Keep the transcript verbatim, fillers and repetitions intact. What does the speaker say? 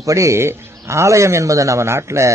இப்படி ஆலயம் என்பது நம்ம நாட்டில்.